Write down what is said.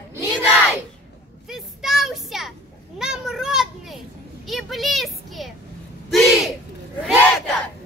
Мінай! Ты стаўся нам родны і блізкі. Ты гэта.